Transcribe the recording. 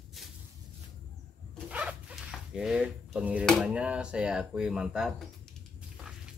Oke, pengirimannya saya akui mantap.